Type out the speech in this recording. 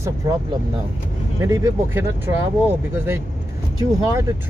A problem now. Many people cannot travel because they too hard to.